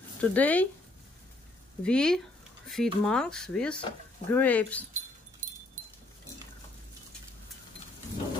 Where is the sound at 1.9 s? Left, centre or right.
Centre.